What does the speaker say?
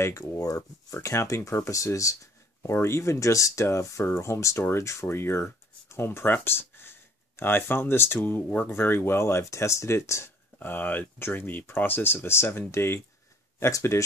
Or for camping purposes, or even just for home storage for your home preps. I found this to work very well. I've tested it during the process of a 7-day expedition.